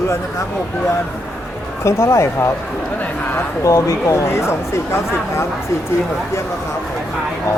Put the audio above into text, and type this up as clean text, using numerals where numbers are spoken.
ดือนนะครับ6 เดือน เครื่องเท่าไหร่ครับ ครับผม ตัว Vigo ตัวนี้2490ครับ 4G 6เทียบแล้วครับผม อ๋อ